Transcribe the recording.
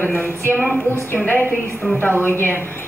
Темам узким, да, это и стоматология,